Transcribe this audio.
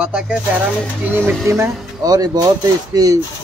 बतख है सेरामिक चीनी मिट्टी में और ये बहुत ही इसकी।